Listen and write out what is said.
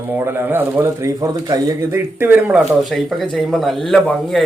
മോഡലാണ്. അതുപോലെ 3/4 കൈയൊക്കെ ഇത് ഇട്ട് വരുമ്പോഴാട്ടോ ഷേപ്പൊക്കെ ചെയ്യുമ്പോൾ നല്ല ഭംഗിയായി.